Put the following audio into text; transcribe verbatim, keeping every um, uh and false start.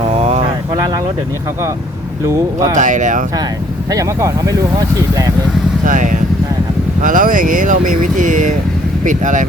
ใช่เพราะร้านล้างรถเดี๋ยวนี้เขาก็รู้ว่า เข้าใจแล้ว ใช่ ถ้าอย่างเมื่อก่อนเขาไม่รู้เขาก็ฉีดแหลกเลย ใช่ฮะ ใช่ครับ อ่าแล้วอย่างนี้เรามีวิธีปิดอะไร